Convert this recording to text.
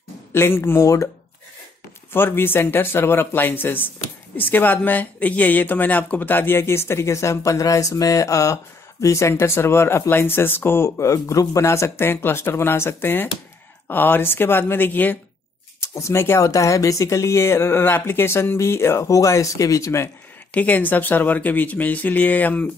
Linked mode for vCenter server appliances. इसके बाद में देखिए, ये तो मैंने आपको बता दिया कि इस तरीके से हम 15 इसमें vCenter server appliances को ग्रुप बना सकते हैं, क्लस्टर बना सकते हैं। और इसके बाद में देखिए इसमें क्या होता है, बेसिकली ये रेप्लिकेशन भी होगा इसके बीच में, ठीक है, इन सब सर्वर के बीच में। इसीलिए हम